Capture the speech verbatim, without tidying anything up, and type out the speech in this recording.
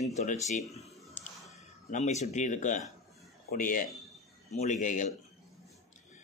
தொடர்ச்சி நம்மை சுற்றி இருக்கக்கூடிய மூலிகைகள்.